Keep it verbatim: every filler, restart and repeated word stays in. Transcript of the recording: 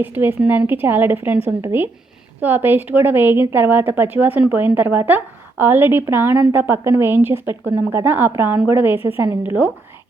వేసిన దానికి చాలా డిఫరెన్స్ ఉంటుంది. సో ఆ పేస్ట్ కూడా వేగిన తర్వాత, పచ్చివాసన పోయిన తర్వాత, ఆల్రెడీ ప్రాన్ అంతా పక్కన వేయించేసి పెట్టుకున్నాం కదా, ఆ ప్రాన్ కూడా వేసేసాను ఇందులో.